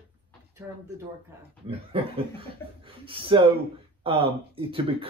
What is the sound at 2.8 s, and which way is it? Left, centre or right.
Speech, centre.